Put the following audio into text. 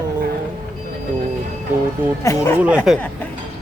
ดูรู้เลย